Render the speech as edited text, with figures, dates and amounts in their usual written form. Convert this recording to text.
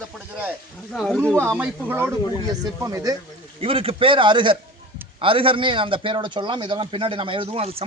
உருவ அமைப்புகளோடு கூடிய சிற்பம் இது. இவருக்கு பேர் அருகர். அருகர்னே அந்த பேரோட சொல்லலாம். இதெல்லாம் பின்னாடி நம்ம எழுதுவோம். அது.